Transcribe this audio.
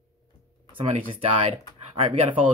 Somebody just died. Alright, we gotta follow.